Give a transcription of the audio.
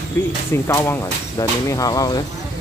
Di Singkawang guys. Dan ini halal ya.